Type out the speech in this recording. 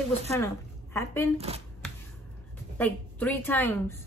Was trying to happen like 3 times.